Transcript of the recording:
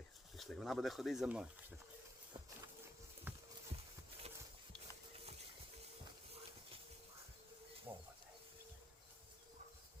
Пішли. Вона буде ходити за мною. Пішли. Молодець. Пішли.